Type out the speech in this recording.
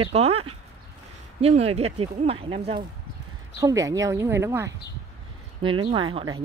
Có, nhưng người Việt thì cũng mải làm giàu, không đẻ nhiều như người nước ngoài. Người nước ngoài họ đẻ.